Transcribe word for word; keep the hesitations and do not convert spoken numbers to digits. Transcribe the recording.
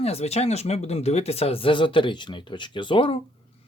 Звичайно ж, ми будемо дивитися з езотеричної точки зору.